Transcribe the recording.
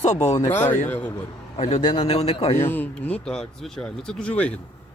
Особа уникає, Правильно я говорю? А людина не уникає. Ну так, звичайно. Це дуже вигідно.